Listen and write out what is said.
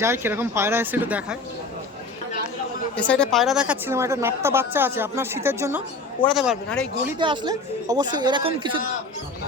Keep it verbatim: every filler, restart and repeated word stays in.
যাই, কিরকম পায়রা এসে একটু দেখায়। এ সাইডে পায়রা দেখাচ্ছিলাম, একটা নাপ্তা বাচ্চা আছে, আপনার শীতের জন্য ওড়াতে পারবেন। আর এই গলিতে আসলে অবশ্যই এরকম কিছু।